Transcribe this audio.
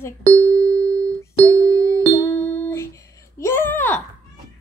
Like, yeah!